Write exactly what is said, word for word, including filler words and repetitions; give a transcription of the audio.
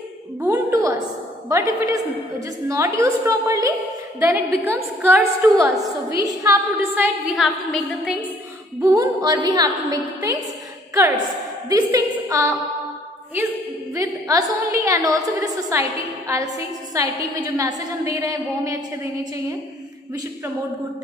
Boon to us, but if it is just not used properly, then it becomes curse to us. So we have to decide, we have to make the things boon or we have to make the things curse. These things are is with us only and also with the society. I'll say society में जो message हम दे रहे हैं वो हमें अच्छे देने चाहिए. We should promote good.